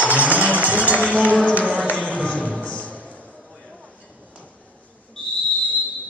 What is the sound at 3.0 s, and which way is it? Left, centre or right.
Basketball bounce, left.